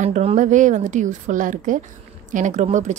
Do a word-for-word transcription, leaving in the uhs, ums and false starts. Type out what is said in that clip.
And ரொம்பவே வந்துட்டு யூஸ்ஃபுல்லாக இருக்குது. எனக்கு ரொம்ப பிடிச்சி.